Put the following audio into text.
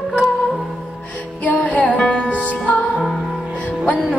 Go. Your hair was long when.